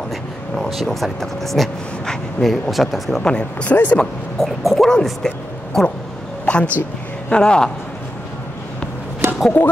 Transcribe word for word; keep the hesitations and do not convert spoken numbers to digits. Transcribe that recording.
ね、指導された方ですね。はい、でおっしゃったんですけど、やっぱね、スライスはこ、ここなんですって、このパンチ。だからここが。